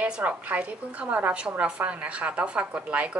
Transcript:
สำหรับใครที่เพิ่งเข้ามารับชมรับฟังนะคะต้องฝากกดไลค์กด